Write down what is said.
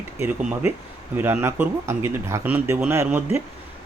এরকমভাবে আমি রান্না করব। আমি কিন্তু ঢাকনা দেবো না এর মধ্যে।